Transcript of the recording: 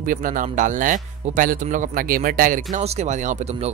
भी अपना नाम डालना है वो पहले तुम लोग अपना गेमर टैग लिखना, उसके बाद यहाँ पे तुम लोग।